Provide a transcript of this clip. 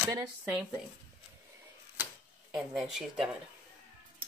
Finish, same thing. And then she's done.